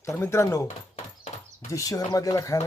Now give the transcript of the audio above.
तर मित्रांनो, जे शहरमधल्याला खायला.